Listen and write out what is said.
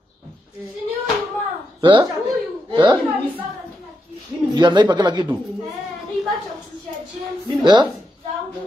Si ni huyu mama. Eh? Huyu. Eh? Huyu anaibaga kila kitu. Ndiye anaiba kila kitu. Eh, anaiba cha ya James. Eh? Zangu.